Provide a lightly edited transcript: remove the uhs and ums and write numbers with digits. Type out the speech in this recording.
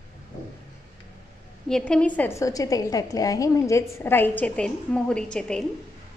येथे मी सरसोचे तेल टाकले आहे, म्हणजेच राईचे तेल, मोहरीचे तेल.